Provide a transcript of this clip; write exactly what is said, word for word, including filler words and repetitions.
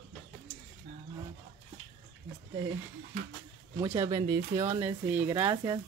Ajá. Este, muchas bendiciones y gracias.